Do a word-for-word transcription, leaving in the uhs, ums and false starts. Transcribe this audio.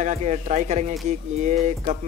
लगा के ट्राई करेंगे कि ये कप।